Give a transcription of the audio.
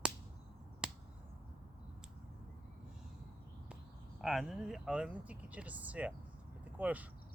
Але не тільки через це. Також.